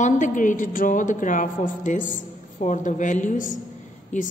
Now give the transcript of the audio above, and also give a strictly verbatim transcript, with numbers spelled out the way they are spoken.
On the grid, draw the graph of this for the values. You